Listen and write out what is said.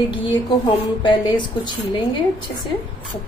घी को हम पहले इसको छीलेंगे अच्छे से।